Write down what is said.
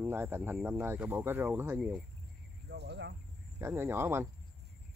Hôm nay tình hình năm nay cái bộ cá rô nó hơi nhiều. Cá nhỏ nhỏ không anh?